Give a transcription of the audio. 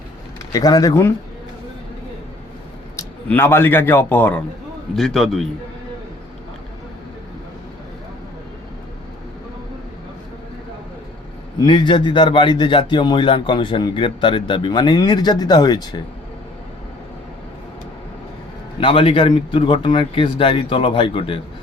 এখানে দেখুন, নাবালিকাকে অপহরণ, ধৃত 2। নির্যাতিতার বাড়িতে জাতীয় মহিলা কমিশন গ্রেপ্তারের দাবি, মানে নির্যাতিতা হয়েছে। নাবালিকার মৃত্যুর ঘটনার কেস ডায়েরি তলব হাইকোর্টের।